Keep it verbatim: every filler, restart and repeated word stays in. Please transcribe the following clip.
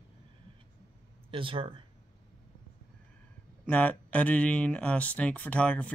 Is her. Not editing, uh, snake photography.